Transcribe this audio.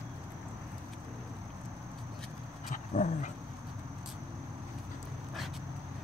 (no speech)